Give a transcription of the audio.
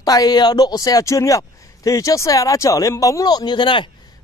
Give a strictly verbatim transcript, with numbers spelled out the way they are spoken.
Tay độ xe chuyên nghiệp thì chiếc xe đã trở lên bóng lộn như thế này.